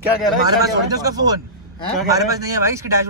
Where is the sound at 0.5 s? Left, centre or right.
Centre.